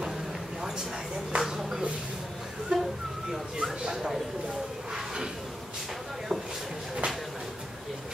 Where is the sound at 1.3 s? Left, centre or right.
Centre.